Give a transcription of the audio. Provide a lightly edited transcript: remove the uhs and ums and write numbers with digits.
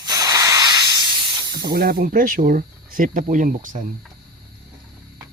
Kapag wala na pong pressure, safe na po yan buksan.